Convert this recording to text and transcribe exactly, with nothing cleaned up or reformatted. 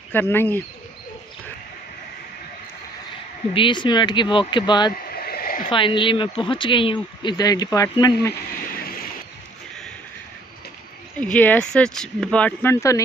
करना ही है। बीस मिनट की वॉक के बाद फाइनली मैं पहुंच गई हूँ इधर डिपार्टमेंट में। ये as such department तो नहीं।